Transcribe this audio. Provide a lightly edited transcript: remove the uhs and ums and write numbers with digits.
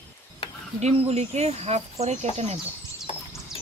ডিমগুলিকে half করে কেটে নেব।